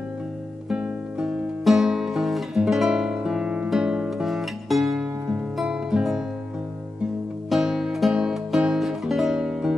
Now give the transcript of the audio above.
(no speech)